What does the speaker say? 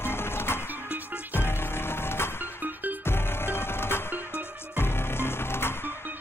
(no speech)